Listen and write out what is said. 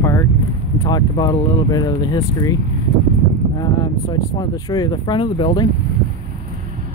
Part and talked about a little bit of the history. So I just wanted to show you the front of the building.